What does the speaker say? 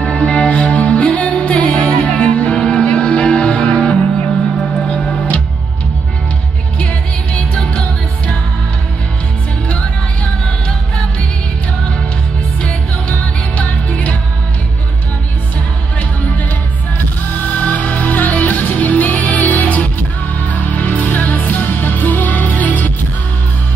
Niente di più. E chiedimi tu come stai, se ancora io non l'ho capito, e se domani partirai, portami sempre con te. Sarò tra le luci di mille città, tra la solita pubblicità.